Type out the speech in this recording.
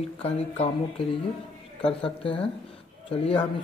कामों के लिए कर सकते हैं। चलिए हम।